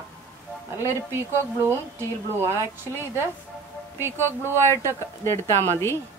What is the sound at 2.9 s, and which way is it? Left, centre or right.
Speech, right.